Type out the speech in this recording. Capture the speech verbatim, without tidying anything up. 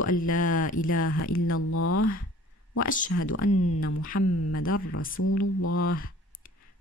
أن لا إله إلا الله وأشهد أن محمدا رسول الله.